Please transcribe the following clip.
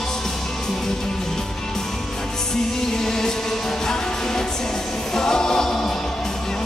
I can see it, I can't take it.